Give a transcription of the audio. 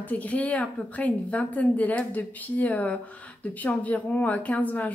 Intégré à peu près une vingtaine d'élèves depuis environ 15-20